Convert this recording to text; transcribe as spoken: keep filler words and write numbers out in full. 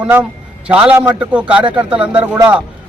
ఉన్నాం. చాలా మట్టుకు కార్యకర్తలందరూ కూడా.